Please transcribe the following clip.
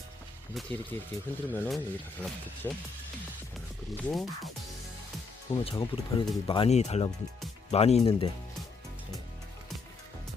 이렇게 이렇게 이렇게 흔들면은 여기 다 달라붙겠죠. 그리고 보면 작은 뿌리파리들이 많이 있는데.